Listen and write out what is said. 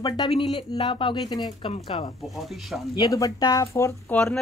दुपट्टा भी नहीं ला पाओगे इतने कम का। बहुत ही शानदार। ये दुपट्टा 4 कॉर्नर।